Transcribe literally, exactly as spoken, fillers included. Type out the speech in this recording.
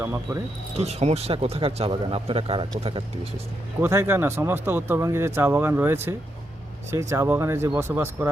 জমা করে। কি সমস্যা? কোথাকার চা বাগান? আপনারা কারা, কোথাকার থেকে এসেছেন? কোথায়কার না, সমস্ত উত্তরবঙ্গে যে চা বাগান রয়েছে সেই চা বাগানে যে বসবাস করা।